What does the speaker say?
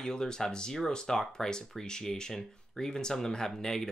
Yielders have zero stock price appreciation, or even some of them have negative.